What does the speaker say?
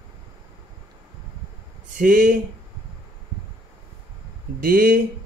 C, D.